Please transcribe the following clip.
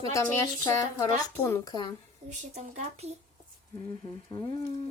Tam jeszcze roszpunkę. Już się tam gapi.